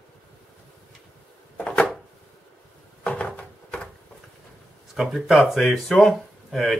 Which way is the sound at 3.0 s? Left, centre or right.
Centre.